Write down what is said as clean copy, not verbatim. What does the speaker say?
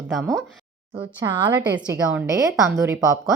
చూద్దాము. సో చాలా టేస్టీగా ఉండే తందూరి పాప్కార్న్.